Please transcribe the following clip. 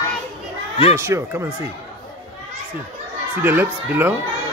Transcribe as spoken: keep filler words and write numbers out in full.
Yeah, sure. Come and see. See. See the lips below?